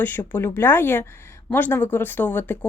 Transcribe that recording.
Що полюбляє. Можна використовувати.